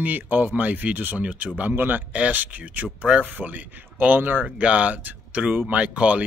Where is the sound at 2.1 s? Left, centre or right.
Right.